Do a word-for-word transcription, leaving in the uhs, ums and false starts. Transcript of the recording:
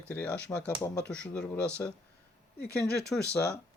Elektriği açma kapama tuşudur burası. İkinci tuşsa.